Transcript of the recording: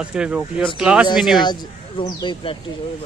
के लिए रोक ली और क्लास भी नहीं हुई। आज रूम पे ही प्रैक्टिस हुई।